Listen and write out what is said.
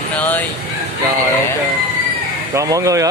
Ơi. Rồi ok. Còn mọi người ở.